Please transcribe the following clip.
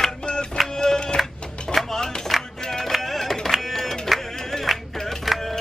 Kırmızı, aman şu gelen kimin kızı?